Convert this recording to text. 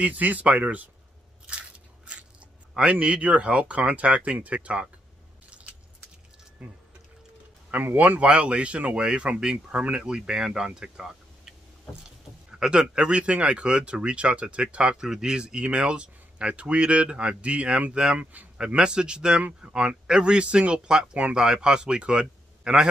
Sea spiders. I need your help contacting TikTok. I'm one violation away from being permanently banned on TikTok. I've done everything I could to reach out to TikTok through these emails. I tweeted, I've DM'd them, I've messaged them on every single platform that I possibly could, and I